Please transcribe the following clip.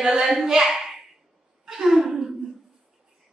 Lên nhẹ.